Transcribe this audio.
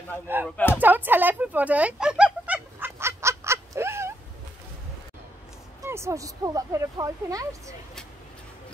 No more about. Don't tell everybody. Yeah, so I just pull that bit of piping out.